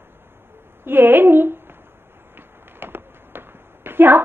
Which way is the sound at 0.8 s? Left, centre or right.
Right.